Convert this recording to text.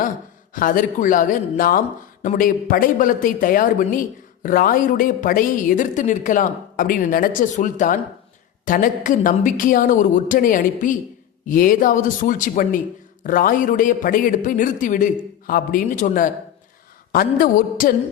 அதற்குள்ளாக நாம் நம்முடைய படைபலத்தை தயார் பண்ணி ராயருடைய படையை எதிர்த்து நிற்கலாம் அப்படின்னு நினைச்ச சுல்தான் தனக்கு நம்பிக்கையான ஒரு ஒற்றனை அனுப்பி ஏதாவது சூழ்ச்சி பண்ணி ராயருடைய படையெடுப்பை நிறுத்திவிடு அப்படின்னு சொன்னார். அந்த ஒற்றன்